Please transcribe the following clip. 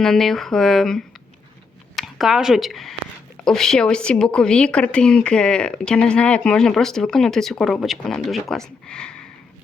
На них кажуть. Вообще, ось ці бокові картинки. Я не знаю, як можна просто виконати цю коробочку, вона дуже класна.